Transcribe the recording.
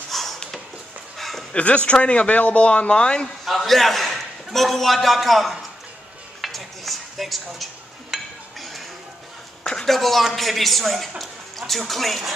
Is this training available online? Yeah, mobilewod.com. Take these. Thanks, Coach. Double arm KB swing. Too clean.